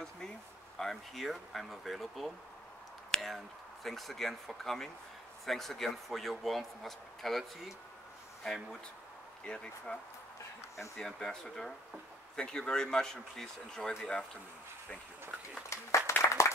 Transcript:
With me. I'm here, I'm available, and thanks again for coming. Thanks again for your warmth and hospitality, Helmut, Erika, and the ambassador. Thank you very much, and please enjoy the afternoon. Thank you.